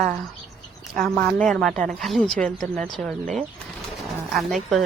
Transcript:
మా అన్నయ్య అనమాట వెనకాల నుంచి వెళ్తున్నారు చూడండి. అన్నయ్యకి.